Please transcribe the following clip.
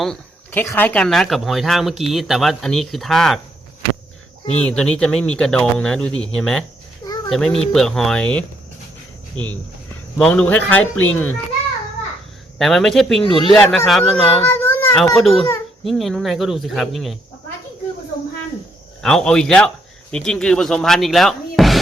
คล้ายๆกันนะกับหอยทากเมื่อกี้ แต่ว่าอันนี้คือทาก นี่ตัวนี้จะไม่มีกระดองนะ ดูสิเห็นไหมจะไม่มีเปลือกหอย นี่ มองดูคล้ายๆปลิง แต่มันไม่ใช่ปลิงดูดเลือดนะครับน้องๆ เอาก็ดูนี่ไงน้องนายก็ดูสิครับนี่ไง ป๊าป๊ากิ้งกือผสมพันธุ์ เอาอีกแล้ว มีกิ้งกือผสมพันธุ์อีกแล้ว มี